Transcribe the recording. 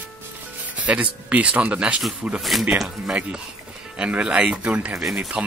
That is based on the national food of India, Maggi. And well, I don't have any thumb.